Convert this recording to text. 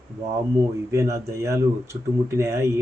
వామ్మో, ఇవే నా దయ్యాలు చుట్టుముట్టినాయా?